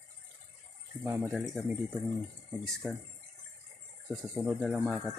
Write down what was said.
Mamadali kami dito mag-scan. So sa sunod na lang mga.